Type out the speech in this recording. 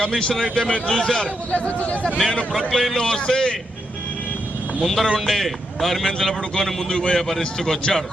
Commissioner అయితే మీరు చూశారు, నేను ప్రొక్లైన్ లో వస్తే ముందర ఉండి దాని మీద నిలబడుకొని ముందుకు పోయే పరిస్థితికి వచ్చాడు.